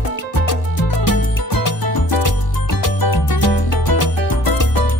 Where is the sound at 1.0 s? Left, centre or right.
Left.